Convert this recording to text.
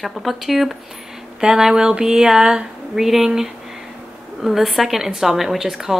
Up on BookTube, then I will be reading the second installment, which is called